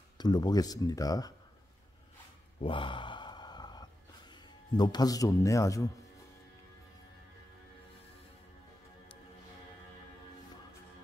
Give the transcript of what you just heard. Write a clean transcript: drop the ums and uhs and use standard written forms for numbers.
둘러보겠습니다. 와, 높아서 좋네 아주.